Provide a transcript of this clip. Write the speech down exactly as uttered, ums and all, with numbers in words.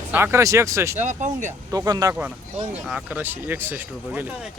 अकराशे एकसष्ट. तेव्हा पाहून घ्या. टोकन दाखवा ना. पाहून घ्या. अकराशे एकसष्ट रुपये गेले.